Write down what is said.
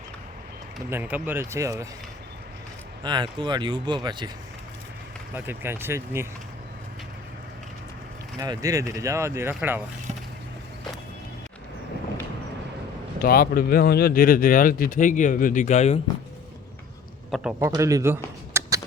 બધાને ખબર જ છે હવે. હા, કુવાડી ઊભો પાછી, બાકી કાંઈ છે જ નહીં. હવે ધીરે ધીરે જવા દે રખડાવા. તો આપણે બેહું જો ધીરે ધીરે હાલતી થઈ ગઈ હવે બધી ગાયો. પટ્ટો પકડી લીધો.